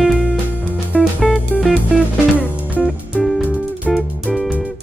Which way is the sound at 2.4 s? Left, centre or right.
Right.